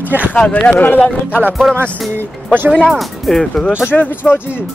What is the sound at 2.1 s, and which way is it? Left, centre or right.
Speech, right.